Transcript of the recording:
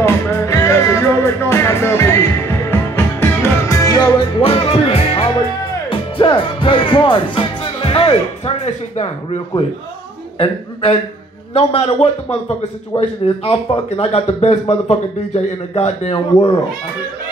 Man. You already know I got love for you. You already, 1 2. I already, Jeff, J Party. Hey, turn that shit down real quick. And no matter what the motherfucking situation is, I got the best motherfucking DJ in the goddamn world.